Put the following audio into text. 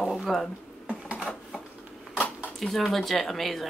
So good. These are legit amazing.